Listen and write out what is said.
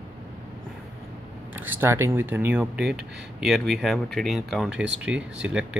Starting with a new update, here we have a trading account history, select.